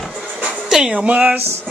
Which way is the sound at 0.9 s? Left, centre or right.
Right.